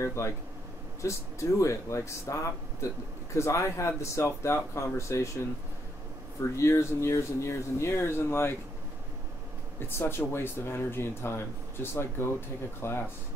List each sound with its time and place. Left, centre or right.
0.0 s speech: left
3.3 s speech: left
6.5 s speech: left
9.8 s speech: left